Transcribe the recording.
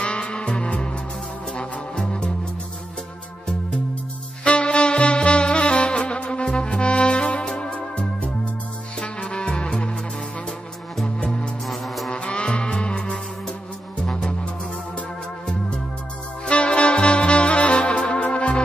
(no speech)